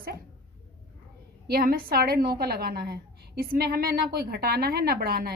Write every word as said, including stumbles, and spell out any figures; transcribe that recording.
से ये हमें साढ़े नौ का लगाना है। इसमें हमें ना कोई घटाना है ना बढ़ाना है।